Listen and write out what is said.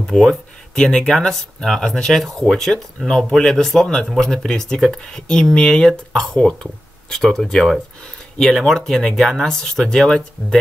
Любовь. Tiene ganas означает «хочет», но более дословно это можно перевести как «имеет охоту что-то делать». Y el amor tiene ganas, что делать?